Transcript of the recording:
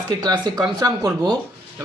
আজকে ক্লাসে কনফার্ম করব।